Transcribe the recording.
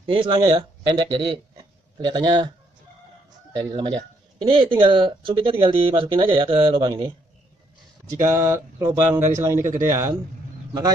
Ini selangnya ya, pendek, jadi kelihatannya dari dalam aja. Ini tinggal sumpitnya tinggal dimasukin aja ya ke lubang ini. Jika lubang dari selang ini kegedean, maka